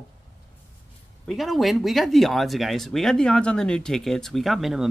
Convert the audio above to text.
We got to win. We got the odds, guys. We got the odds on the new tickets. We got minimum